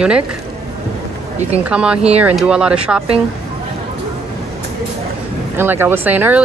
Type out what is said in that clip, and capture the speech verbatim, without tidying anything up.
Munich. You can come out here and do a lot of shopping. And like I was saying earlier,